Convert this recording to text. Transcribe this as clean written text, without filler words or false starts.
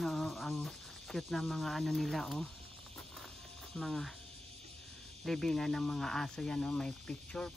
Oh, ang cute na mga ano nila, oh. Mga libingan ng mga aso yan, oh. May picture.